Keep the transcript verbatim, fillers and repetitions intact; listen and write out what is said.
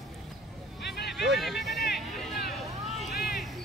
Good.